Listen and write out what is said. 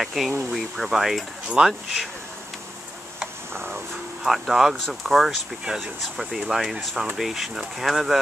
We provide lunch of hot dogs, of course, because it's for the Lions Foundation of Canada.